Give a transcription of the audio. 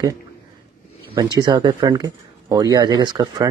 के बंचीज आ गए फ्रंट के, और ये आ जाएगा इसका फ्रंट।